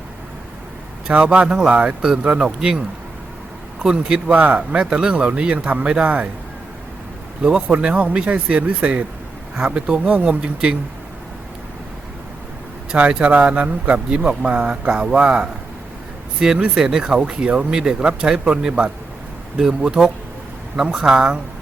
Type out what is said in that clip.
ชาวบ้านทั้งหลายตื่นตระหนกยิ่ง ครุ่นคิดว่าแม้แต่เรื่องเหล่านี้ยังทำไม่ได้ หรือว่าคนในห้องไม่ใช่เซียนวิเศษ หากเป็นตัวโง่งมจริงๆ ชายชรานั้นกลับยิ้มออกมากล่าวว่า เซียนวิเศษในเขาเขียวมีเด็กรับใช้ปรนนิบัติ ดื่มอุทก น้ำค้าง